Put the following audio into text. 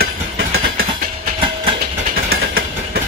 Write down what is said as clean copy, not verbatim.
(no speech)